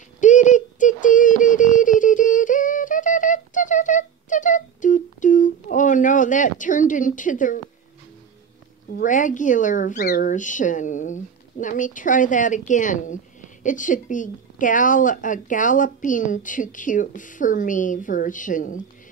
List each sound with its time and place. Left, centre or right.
0.2 s synthetic singing: left
8.9 s speech: left